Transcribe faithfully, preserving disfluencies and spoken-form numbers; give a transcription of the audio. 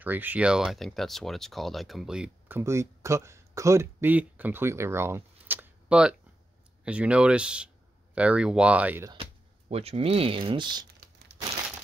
Ratio, I think that's what it's called. I complete, complete, could be completely wrong. But as you notice, very wide, which means